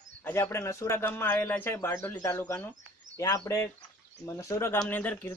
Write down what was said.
આજે આપણે નસુરા ગામમાં આવેલા છે, બારડોલી તાલુકાનું. ત્યાં આપણે નસુરા ગામની અંદર.